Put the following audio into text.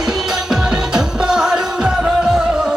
എന്നൊരു ചെമ്പാരുന്നവളോ.